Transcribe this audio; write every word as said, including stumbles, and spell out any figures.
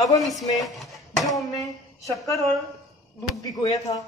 अब हम इसमें जो हमने शक्कर और दूध भिगोया था।